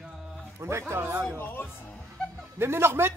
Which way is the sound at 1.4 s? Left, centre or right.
Left.